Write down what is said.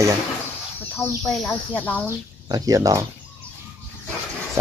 យ៉ាង ធំពេលឲ្យជាដល់ ឲ្យជាដល់។